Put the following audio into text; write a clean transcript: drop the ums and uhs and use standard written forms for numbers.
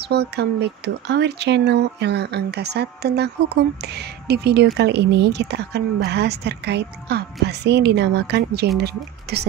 Welcome back to our channel Elang Angkasa tentang hukum. Di video kali ini kita akan membahas terkait apa sih yang dinamakan gender itu.